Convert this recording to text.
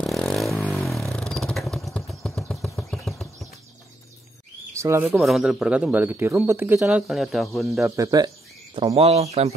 Assalamualaikum warahmatullahi wabarakatuh. Kembali lagi di Rumput 3 Channel. Kali ada Honda Bebek tromol rem.